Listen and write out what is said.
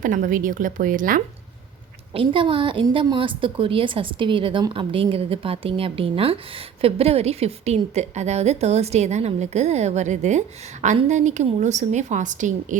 இப்போ நம்ம வீடியோக்குள்ளே போயிடலாம். இந்த மாதத்துக்குரிய சஷ்டி விரதம் அப்படிங்கிறது பார்த்திங்க அப்படின்னா February 15, அதாவது தேர்ஸ்டே தான் நம்மளுக்கு வருது. அந்த அன்னைக்கு முழுசுமே ஃபாஸ்டிங்.